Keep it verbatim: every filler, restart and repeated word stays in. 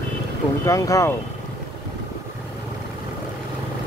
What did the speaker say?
东港口。